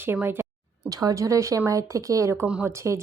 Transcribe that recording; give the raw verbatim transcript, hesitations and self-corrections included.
সেমাইটা ঝরঝরে সেমাইয়ের থেকে এরকম হচ্ছে।